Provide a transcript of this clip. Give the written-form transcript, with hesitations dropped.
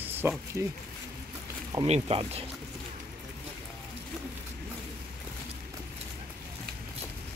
Só que aumentado.